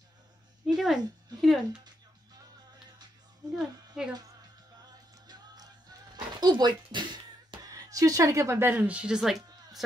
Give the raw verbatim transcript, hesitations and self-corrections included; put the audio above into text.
What are you doing? What are you doing? What are you doing? Here you go. Oh boy. She was trying to get up my bed and she just like